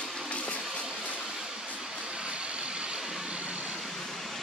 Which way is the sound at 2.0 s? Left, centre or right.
Right.